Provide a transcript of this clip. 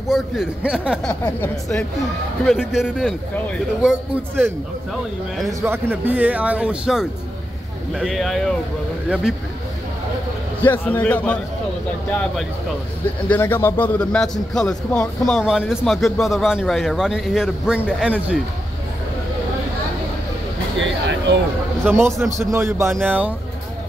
Working. You know what I'm saying? You ready to get it in. Get the work boots in. I'm telling you, man. And he's rocking the BAIO shirt. BAIO, brother. Yeah, yes, and I got my these colors. I die by these colors. And then I got my brother with the matching colors. Come on, come on, Ronnie. This is my good brother Ronnie right here. Ronnie here to bring the energy. BAIO. So most of them should know you by now.